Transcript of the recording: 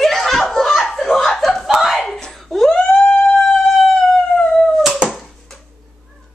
Gonna have lots and lots of fun! Woo!